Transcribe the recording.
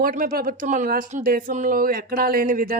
కూటమి ప్రభుత్వం మన రాష్ట్రం దేశంలో ఎక్కడా లేని విధంగా.